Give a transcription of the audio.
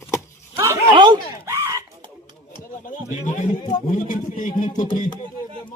Out.